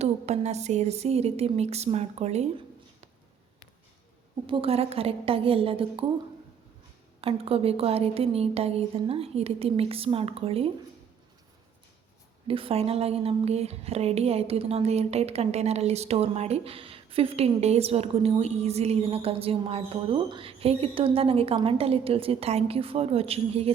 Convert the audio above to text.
ಉಪ್ಪನ್ನು ಸೇರಿಸಿ ಈ ರೀತಿ ಮಿಕ್ಸ್ ಮಾಡ್ಕೊಳ್ಳಿ. ಉಪ್ಪು ಖಾರ ಕರೆಕ್ಟಾಗಿ ಎಲ್ಲದಕ್ಕೂ ಅಂಟ್ಕೋಬೇಕು. ಆ ರೀತಿ ನೀಟಾಗಿ ಇದನ್ನು ಈ ರೀತಿ ಮಿಕ್ಸ್ ಮಾಡ್ಕೊಳ್ಳಿ. ಇದು ಫೈನಲಾಗಿ ನಮಗೆ ರೆಡಿ ಆಯಿತು. ಇದನ್ನು ಒಂದು ಏರ್ ಟೈಟ್ ಕಂಟೈನರಲ್ಲಿ ಸ್ಟೋರ್ ಮಾಡಿ 15 ಡೇಸ್ವರೆಗೂ ನೀವು ಈಸಿಲಿ ಇದನ್ನು ಕನ್ಸ್ಯೂಮ್ ಮಾಡ್ಬೋದು. ಹೇಗಿತ್ತು ಅಂತ ನನಗೆ ಕಮೆಂಟಲ್ಲಿ ತಿಳಿಸಿ. Thank you for watching. ಹೀಗೆ.